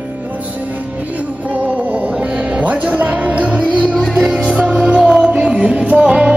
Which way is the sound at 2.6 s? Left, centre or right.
Right.